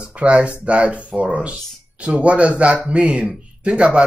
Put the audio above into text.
Christ died for us. So what does that mean? Think about